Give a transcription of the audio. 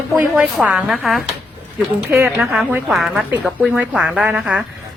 ปุ้ยห้วยขวางนะคะ อยู่กรุงเทพนะคะ ห้วยขวางมาติดกับปุ้ยห้วยขวางได้นะคะ